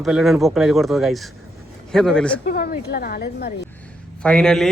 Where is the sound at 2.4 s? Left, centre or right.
Left.